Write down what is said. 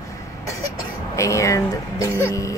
And the